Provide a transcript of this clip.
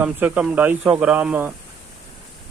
कम से कम 250 ग्राम।